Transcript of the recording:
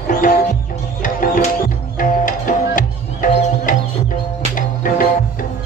(no speech)